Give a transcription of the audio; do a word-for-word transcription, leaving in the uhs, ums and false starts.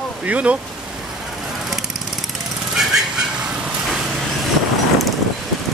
Yun oh.